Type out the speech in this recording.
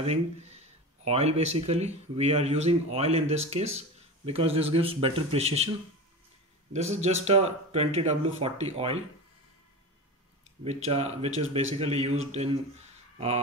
Having oil. Basically we are using oil in this case because this gives better precision. This is just a 20W40 oil, which is basically used in